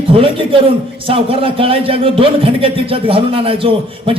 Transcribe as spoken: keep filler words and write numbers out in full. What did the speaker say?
खोळंकी करून सावकारला कळायच्या अगोदर दोन खंडके त्याच्यात घालून आणायचो. म्हणजे.